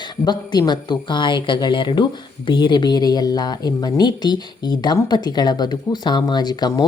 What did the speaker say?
ಭಕ್ತಿ ಮತ್ತು ಕಾಯಕಗಳೆರಡೂ ಬೇರೆ ಬೇರೆಯಲ್ಲ ಎಂಬ ನೀತಿ ಈ ದಂಪತಿಗಳ ಬದುಕು ಸಾಮಾಜಿಕ.